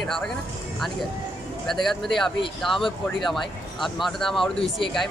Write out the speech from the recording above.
අරගෙන අනික වැදගත්ම දේ අපි තාම පොඩි ළමයි. මට තාම අවුරුදු 21යි.